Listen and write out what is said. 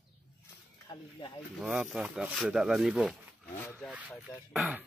Ba, ba, dal·anibo.